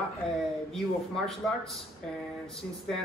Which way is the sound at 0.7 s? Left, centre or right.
Centre.